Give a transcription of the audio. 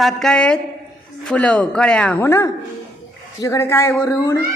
सात काय आहेत? फुलं, कळ्या, हो ना? तुझ्याकडे काय आहे वरून?